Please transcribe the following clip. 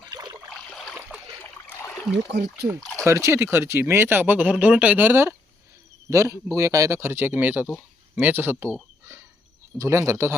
खर्च. खर्ची आहे ती, खर्ची मेचा बघ, धरून धरून टाक, धर धर धर, बघूया काय आता खर्ची आहे की मेचा. तो मेच असत, तो झुल्यान धरतात.